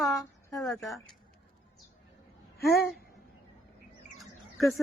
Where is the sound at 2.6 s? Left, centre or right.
Left.